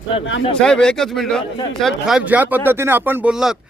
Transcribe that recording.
साहेब, एकच मिनिट. साहेब, साहेब, ज्या पद्धतीने आपण बोललात.